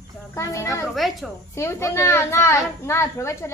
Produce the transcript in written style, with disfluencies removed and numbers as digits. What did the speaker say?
Camina. Aprovecho. Sí, usted nada, nada, nada, aprovecho.